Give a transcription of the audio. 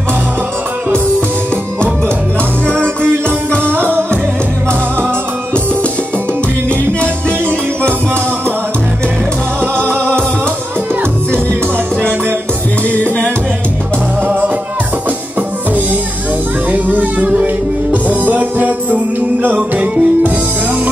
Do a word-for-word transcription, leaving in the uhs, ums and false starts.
ඔබ ළඟදි ළඟා වේවා. ගිනි නැතිව මා වේවා. සිහි වචන මැවේවා. සිංහ දෙව්දුවේ ඔබට තුන් ලොවේ.